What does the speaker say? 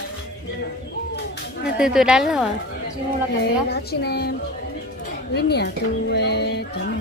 Từ từ đã rồi. Đó chị em. Với nhà tôi.